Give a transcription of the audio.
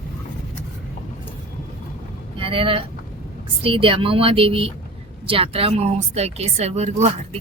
ಯಾರ್ಯಾರ ಶ್ರೀ ದ್ಯಾಮವ್ವ ದೇವಿ ಜಾತ್ರಾ ಮಹೋತ್ಸವಕ್ಕೆ ಸರ್ವರಿಗೂ ಹಾರ್ದಿಕ.